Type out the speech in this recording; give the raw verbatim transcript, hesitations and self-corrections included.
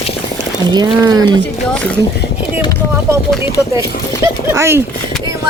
Ayan. Sige. Hindi mo mapaupo dito, te. Ay, Hindi mo.